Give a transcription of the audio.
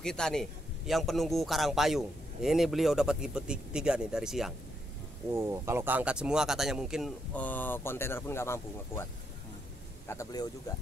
Kita nih yang penunggu Karangpayung. Ini beliau dapat 3 nih dari siang. Wow, kalau keangkat semua katanya mungkin kontainer pun nggak mampu, nggak kuat. Kata beliau juga.